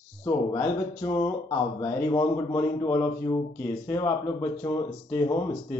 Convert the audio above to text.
So well बच्चों, a very warm good morning to all of you. कैसे हो आप लोग बच्चों? Stay home, stay.